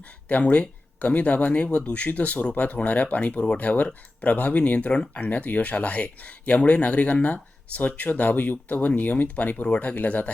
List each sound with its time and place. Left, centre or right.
0.3 s speech: left